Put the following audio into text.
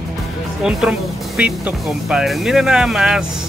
Un trompito, compadre. Miren nada más.